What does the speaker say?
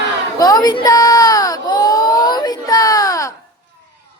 Govinda Govinda.